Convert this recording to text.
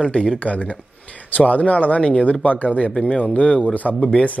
இருக்காதுங்க. ஸோ அதனால தான் நீங்கள் எதிர்பார்க்குறது எப்பயுமே வந்து ஒரு சப்பு பேஸ்.